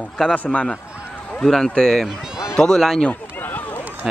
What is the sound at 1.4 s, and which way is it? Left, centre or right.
Speech, centre.